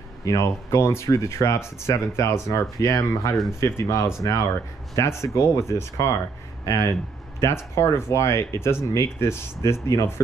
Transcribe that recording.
You know, going through the traps at 7,000 RPM, 150 miles an hour. That's the goal with this car. And that's part of why it doesn't make this, you know, for